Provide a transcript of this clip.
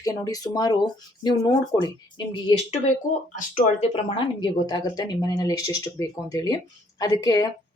ನೋಡಿ, ಸುಮಾರು ನೀವು ನೋಡ್ಕೊಳ್ಳಿ, ನಿಮಗೆ ಎಷ್ಟು ಬೇಕೋ ಅಷ್ಟು ಅಳತೆ ಪ್ರಮಾಣ ನಿಮಗೆ ಗೊತ್ತಾಗುತ್ತೆ ನಿಮ್ಮ ಮನೆಯಲ್ಲಿ ಎಷ್ಟೆಷ್ಟು ಬೇಕು ಅಂತೇಳಿ. ಅದಕ್ಕೆ.